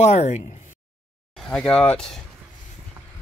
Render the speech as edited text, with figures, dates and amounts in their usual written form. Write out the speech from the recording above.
Wiring. I got